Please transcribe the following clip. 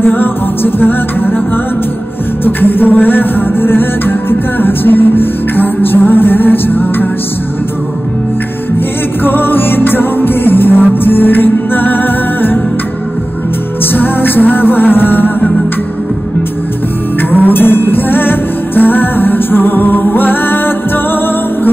언젠가 가라앉게 또 기도해 하늘에 닿을 때까지 간절해져 갈수록 잊고 있던 기억들이 날 찾아와. 모든 게 다 좋았던.